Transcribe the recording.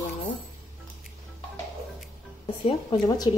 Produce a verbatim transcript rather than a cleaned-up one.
கடைசியாக கொஞ்சமாக சில்லி.